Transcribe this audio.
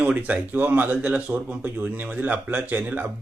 निवडीचा आहे किंवा मागल त्याला सौर पंप योजनेमधील आपला चॅनेल.